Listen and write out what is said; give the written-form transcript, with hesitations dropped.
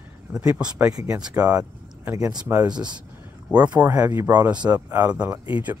And the people spake against God and against Moses, Wherefore have ye brought us up out of the Egypt?